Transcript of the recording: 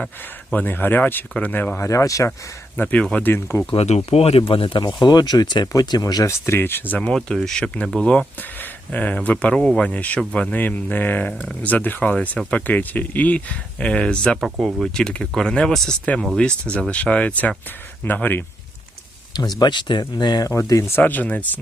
Вони гарячі, коренева гаряча. На півгодинку кладу в погріб, вони там охолоджуються і потім уже в стріч замотую, щоб не було випаровування, щоб вони не задихалися в пакеті. І запаковую тільки кореневу систему, лист залишається на горі. Ось бачите, не один саджанець.